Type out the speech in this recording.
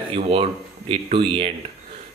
you want it to end.